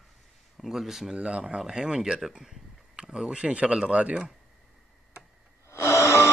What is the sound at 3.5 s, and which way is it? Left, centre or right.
Speech, right.